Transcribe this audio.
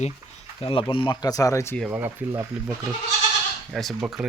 त्यांना पण मक्का चारायची आहे. बघा पिल्लं आपली बकरं, असे बकरं.